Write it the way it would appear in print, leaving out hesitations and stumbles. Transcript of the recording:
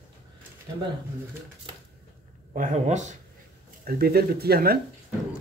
كم بنا؟ 1.5. ال bevel باتجاه من؟